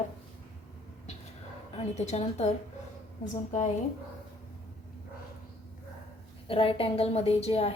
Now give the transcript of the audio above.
आणि त्याच्यानंतर अजून काय आहे? राईट अँगलमध्ये जे आहे.